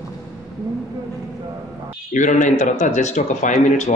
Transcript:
ఇవి రెండు అయిన తర్వాత జస్ట్ ఒక 5 మినిట్స్.